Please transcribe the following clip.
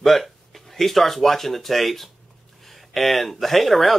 But he starts watching the tapes, and the hanging around